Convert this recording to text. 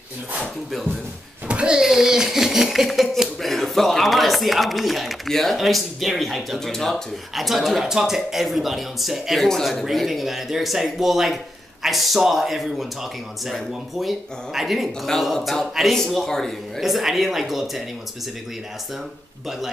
In the fucking building. Hey! So ready to fucking Bro, I'm honestly, I'm really hyped. Yeah? I'm actually very hyped up right Who'd you talk to? I talked to everybody on set. Everyone's They're excited, right? raving about it. They're excited. Well, like, I saw everyone talking on set at one point. I didn't go up to, I didn't partying, right? I didn't like go up to anyone specifically and ask them, but like.